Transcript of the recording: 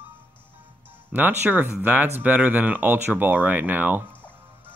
Not sure if that's better than an Ultra Ball right now.